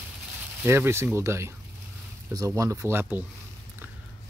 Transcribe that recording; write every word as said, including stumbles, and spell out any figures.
Every single day there's a wonderful apple.